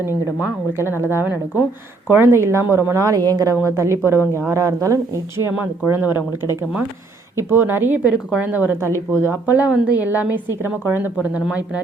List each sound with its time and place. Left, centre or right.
0.7 s a woman's voice: right
3.1 s speech: right
3.5 s a woman's voice: right
5.5 s a woman's voice: right
6.1 s speech: left
7.3 s a woman's voice: right